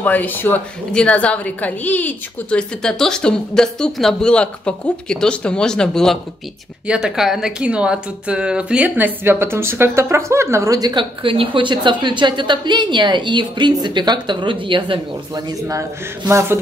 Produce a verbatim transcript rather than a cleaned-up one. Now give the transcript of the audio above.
Еще динозаврика леечку, то есть это то, что доступно было к покупке, то, что можно было купить. Я такая накинула тут плед на себя, потому что как-то прохладно, вроде как не хочется включать отопление, и в принципе как-то вроде я замерзла, не знаю. Моя футболка.